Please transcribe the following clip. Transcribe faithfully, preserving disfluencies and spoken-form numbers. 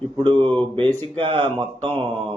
ఇప్పుడు బేసిక్గా మొత్తం.